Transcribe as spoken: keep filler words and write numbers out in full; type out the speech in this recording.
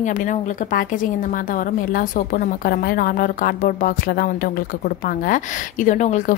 அப்படின்னா உங்களுக்கு பேக்கேஜிங் இந்த மாதிரி தான் வரும். எல்லா சோப்பும் நமக்கு வர மாதிரி நார்மலாக ஒரு கார்ட்போர்ட் பாக்ஸில் தான் வந்துட்டு உங்களுக்கு கொடுப்பாங்க. இது வந்து உங்களுக்கு.